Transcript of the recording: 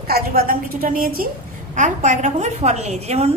কাজু বাদাম কিছুটা নিয়েছি, আর কয়েক রকমের ফল নিয়েছি, যেমন।